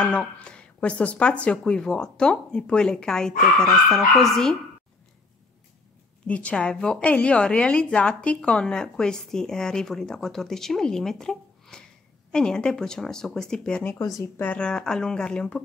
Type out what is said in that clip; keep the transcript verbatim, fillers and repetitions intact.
Hanno questo spazio qui vuoto e poi le kite che restano così, dicevo, e li ho realizzati con questi eh, rivoli da quattordici millimetri e niente, poi ci ho messo questi perni così per allungarli un pochino.